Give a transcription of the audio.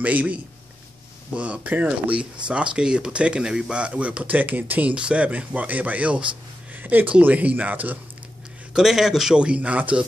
Maybe. But apparently, Sasuke is protecting everybody, well, protecting Team 7 while everybody else, including Hinata. Because they had to show Hinata.